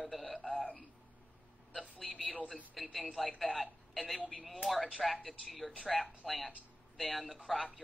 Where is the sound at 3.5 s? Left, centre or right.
Right.